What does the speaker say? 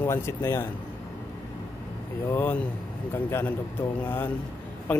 One seat na yan. Ayun, hanggang dyan ang dugtungan. Pag